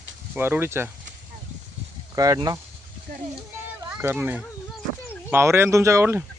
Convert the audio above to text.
वारुडीच्या. काय आडनाव? करणे. मावरे आहे ना तुमच्या गावाला?